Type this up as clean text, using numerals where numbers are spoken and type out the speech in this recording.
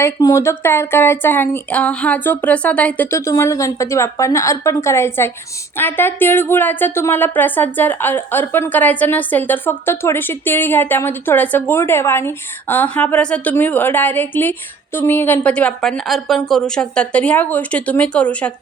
एक मोदक तयार करायचा आहे आणि हा जो प्रसाद आहे तर तो तुम्हाला गणपती बाप्पांना अर्पण करायचा आहे. आता तिळगुळाचा तुम्हाला प्रसाद जर अर्पण करायचा नसेल तर फक्त थोडीशी तीळ घ्या, त्यामध्ये थोडासा गूळ ठेवा आणि हा प्रसाद तुम्ही डायरेक्टली तुम्ही गणपती बाप्पांना अर्पण करू शकता. तर ह्या गोष्टी तुम्ही करू शकता.